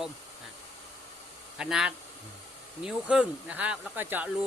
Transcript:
ม ขนาด นิ้วครึ่งนะครับ แล้วก็เจาะรู